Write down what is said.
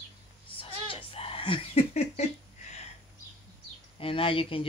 Sausages. And now you can